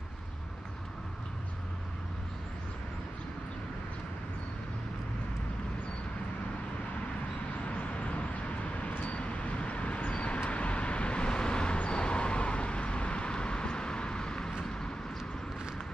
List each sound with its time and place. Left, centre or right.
7.6 s vehicle: left; by 14.9 s centre